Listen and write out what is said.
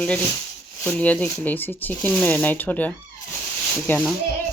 Already খুলিয়া দেখিলাইছি, chicken marinate করিয়া এখানো।